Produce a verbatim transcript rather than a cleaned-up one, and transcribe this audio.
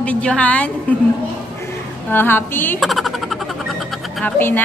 Videohan? Oh, happy? Happy na?